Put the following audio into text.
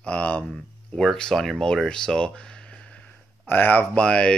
works on your motor. So I have my